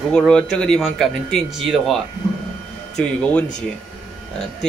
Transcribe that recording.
如果说这个地方改成电机的话，就有个问题，电。